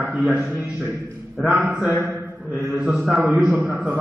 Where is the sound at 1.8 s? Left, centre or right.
Right.